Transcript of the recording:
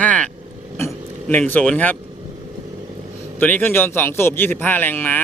510 ครับ ตัวนี้เครื่องยนต์ 2 สูบ 25 แรงม้า